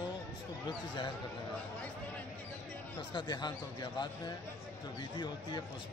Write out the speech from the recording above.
उसको मृत जाहिर कर दिया तो उसका देहांत हो गया। बाद में जो विधि होती है पोस्ट।